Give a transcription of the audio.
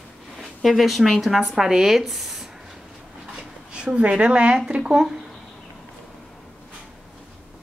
Revestimento nas paredes. Chuveiro elétrico.